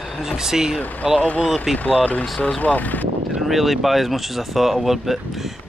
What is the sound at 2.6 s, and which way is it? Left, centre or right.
Speech, left.